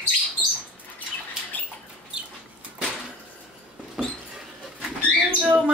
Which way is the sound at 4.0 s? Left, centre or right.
Centre.